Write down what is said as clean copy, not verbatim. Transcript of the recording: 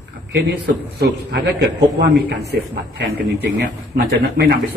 เคสนี้สรุปสุดท้ายถ้าเกิดพบว่ามีการเสียบบัตรแทนกันจริงๆเนี่ยมันจะไม่นำไปสู่